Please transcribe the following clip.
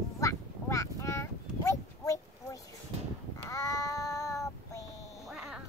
Wow.